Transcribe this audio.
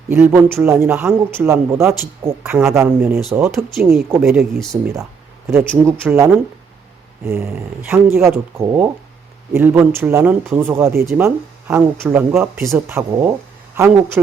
일본 춘란이나 한국 춘란보다 짙고 강하다는 면에서 특징이 있고 매력이 있습니다. 그래서 중국 춘란은 향기가 좋고 일본 춘란은 분소가 되지만 한국 춘란과 비슷하고 한국